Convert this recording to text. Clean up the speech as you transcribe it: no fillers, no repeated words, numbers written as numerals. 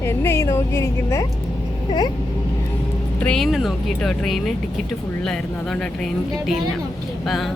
എന്നെ ഈ നോക്കിയിരിക്കുന്നേ? ട്രെയിനിന് നോക്കിയിട്ടോ, ട്രെയിന് ടിക്കറ്റ് ഫുള്ളായിരുന്നു, അതുകൊണ്ടാണ് ട്രെയിൻ കിട്ടിയില്ല.